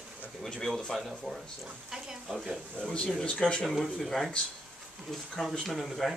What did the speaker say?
Okay, would you be able to find out for us? Or? I can. Okay. That would be Was there good. That would be discussion with the good. banks, with the congressman and the banks?